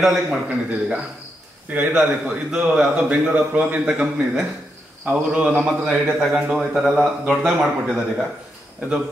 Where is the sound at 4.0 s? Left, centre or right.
Centre.